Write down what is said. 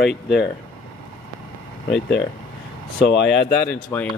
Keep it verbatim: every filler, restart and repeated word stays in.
Right there. Right there. So I add that into my